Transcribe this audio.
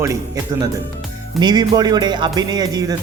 Poly എത്തുന്നത്. നിവിൻ പോളിയുടെ അഭിനയ ജീവിതത്തിൽ.